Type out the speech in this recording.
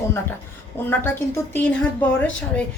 ওড়নাটা কিন্তু 3 হাত বহরের, সাড়ে।